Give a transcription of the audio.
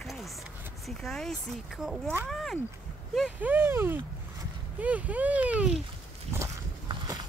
Guys, see guys, we got one. Yay! Yay!